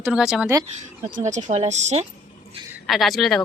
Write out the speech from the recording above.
নতুন গাছ, আমাদের নতুন গাছে ফল আসছে। আর গাছগুলো দেখো।